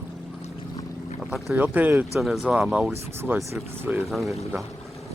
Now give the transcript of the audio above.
아파트 옆에 점에서 아마 우리 숙소가 있을 것으로 예상됩니다.